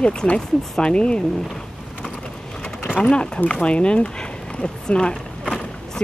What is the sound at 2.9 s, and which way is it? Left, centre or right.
Speech, left.